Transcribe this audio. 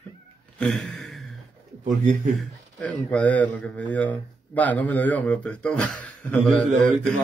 ¿Por qué? Es un cuaderno que me dio. Va, no me lo dio, me lo prestó. Y no se lo volviste más.